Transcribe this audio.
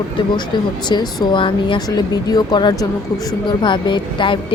করতে বসতে হচ্ছে। সো আমি আসলে ভিডিও করার জন্য খুব সুন্দরভাবে টাইপ।